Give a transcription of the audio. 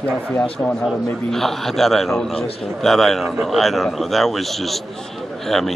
Fiasco on how to maybe That I don't know. That I don't know. I don't know. That was just, I mean.